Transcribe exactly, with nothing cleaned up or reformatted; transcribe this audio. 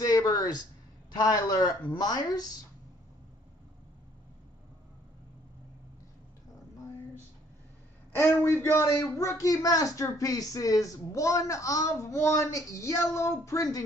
Sabres, Tyler Myers. Tyler Myers. And we've got a rookie masterpieces, one of one yellow printing.